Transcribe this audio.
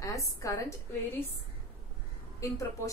As current varies in proportion.